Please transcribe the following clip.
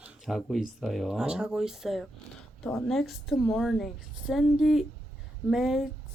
자고 있어요. 아, 자고 있어요. The next morning, Sandy makes